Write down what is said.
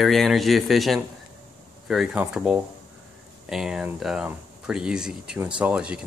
Very energy efficient, very comfortable, and pretty easy to install, as you can